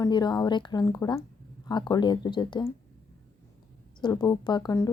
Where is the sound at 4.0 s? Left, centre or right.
Centre.